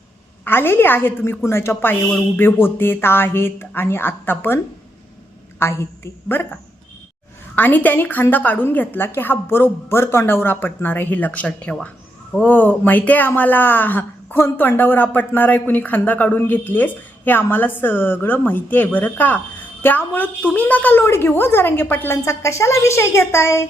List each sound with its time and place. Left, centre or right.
0.4 s a woman's voice: left
22.2 s a woman's voice: left